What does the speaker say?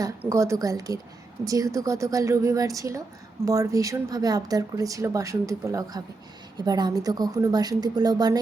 গতকালকের, যেহেতু গতকাল রবিবার ছিল, বর ভীষণভাবে আবদার করেছিল বাসন্তী পোলাও খাবে। এবার আমি তো কখনো বাসন্তী পোলাও বানাই।